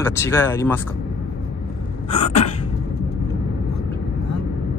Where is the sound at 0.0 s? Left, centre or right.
Centre.